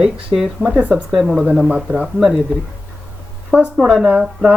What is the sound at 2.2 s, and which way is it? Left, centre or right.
Speech, centre.